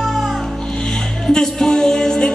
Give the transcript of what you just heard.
Después de